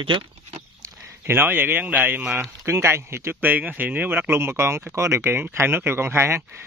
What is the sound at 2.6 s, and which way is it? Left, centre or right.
Speech, right.